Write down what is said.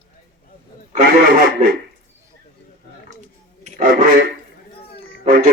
কাজের অভাব নেই। তারপরে।